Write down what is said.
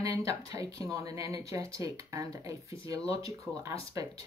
End up taking on an energetic and a physiological aspect.